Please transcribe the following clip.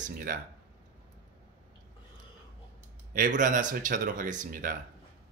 앱을 하나 설치하도록 하겠습니다.